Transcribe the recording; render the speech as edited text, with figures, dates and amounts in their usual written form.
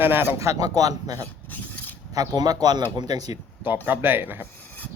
นาๆต้องทักมาก่อนนะครับ ทักผมมาก่อนแล้วผมจังสิตอบกลับได้นะครับ